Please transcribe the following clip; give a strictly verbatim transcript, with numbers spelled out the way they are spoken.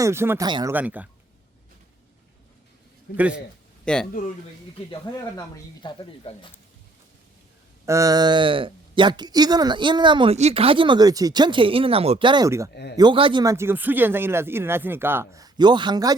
없으면 당이 안 올라가니까. 근데 그래서, 예. 온도를 올리면 이렇게 이제 허약한 나무는 잎이 다 떨어질 거 아니에요. 어, 약, 이거는, 이런 나무는 이 가지만 그렇지 전체에 이런 나무 없잖아요, 우리가. 예. 요 가지만 지금 수지 현상이 일어나서 일어났으니까 요 한 가지.